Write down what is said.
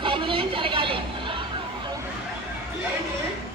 సమన్వయం జరగాలి. ఏంటి?